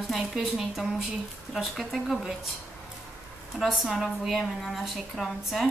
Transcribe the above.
Najpyszniej to musi troszkę tego być. Rozsmarowujemy na naszej kromce.